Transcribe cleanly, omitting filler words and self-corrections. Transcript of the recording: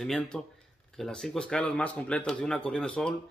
Que las 5 escalas más completas de un acordeón de sol.